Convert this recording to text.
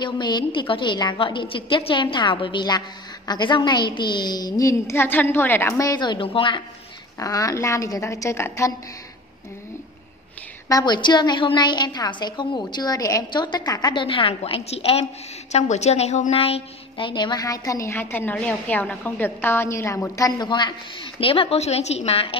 Yêu mến thì có thể là gọi điện trực tiếp cho em Thảo, bởi vì là cái dòng này thì nhìn theo thân thôi là đã mê rồi đúng không ạ? Đó, lan thì chúng ta chơi cả thân. Đấy. Và buổi trưa ngày hôm nay em Thảo sẽ không ngủ trưa để em chốt tất cả các đơn hàng của anh chị em trong buổi trưa ngày hôm nay. Đấy, nếu mà hai thân thì hai thân nó lèo phèo, nó không được to như là một thân đúng không ạ? Nếu mà cô chú anh chị mà